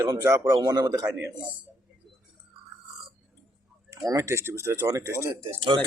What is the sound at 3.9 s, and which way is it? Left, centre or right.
Speech, right.